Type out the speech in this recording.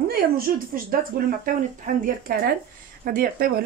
هنايا موجود في وجده، تقول لهم عطيوني الطحين ديال كاران غادي يعطيوه.